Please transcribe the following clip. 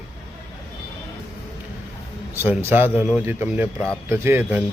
સંસાધનો જે તમને પ્રાપ્ત છે, ધન.